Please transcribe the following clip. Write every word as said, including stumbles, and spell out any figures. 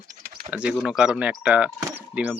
যে কোনো কারণে একটা ডিমে।